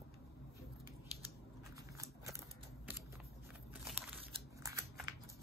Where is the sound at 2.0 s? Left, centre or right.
Centre.